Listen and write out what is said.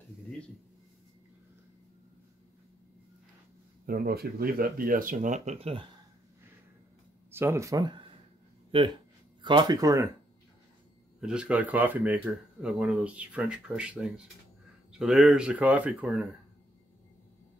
Take it easy. I don't know if you believe that BS or not, but sounded fun. Okay, coffee corner. I just got a coffee maker of one of those French press things. So there's the coffee corner.